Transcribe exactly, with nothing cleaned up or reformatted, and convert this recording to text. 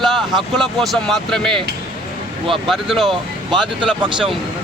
హక్కుల కోసం మాత్రమే పరిధిలో బాధితుల పక్షం.